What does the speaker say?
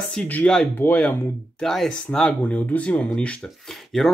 CGI boja mu daje snagu, ne oduzima mu ništa. Jer ono